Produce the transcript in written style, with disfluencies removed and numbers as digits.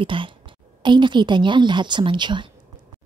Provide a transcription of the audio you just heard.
Ay nakita niya ang lahat sa mansyon.